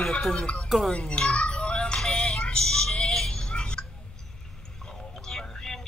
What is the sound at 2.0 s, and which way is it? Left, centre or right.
Music, centre.